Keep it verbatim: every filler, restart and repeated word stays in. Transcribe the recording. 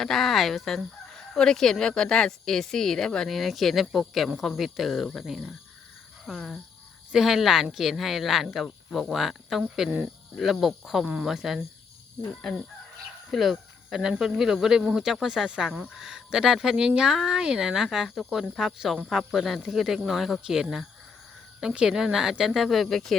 ได้ว่าซั่นบ่ได้เขียนแบบกระดาษ เอ สี่ ได้บัดนี้นะเขียนในโปรแกรมคอมพิวเตอร์บัดนี้นะ ว่าสิให้หลานเขียนให้หลานก็บอกว่าต้องเป็นระบบคอมว่าซั่น อัน พี่เลิกอันนั้นเพิ่นพี่เลิกบ่ได้รู้จักภาษาสัง กระดาษแผ่นใหญ่ๆนะนะคะ ทุกคนพับสองพับเพิ่นนั่นที่คือเด็กน้อยเขาเขียนนะ ต้องเขียนว่านะอาจารย์ถ้าไปไปเขียน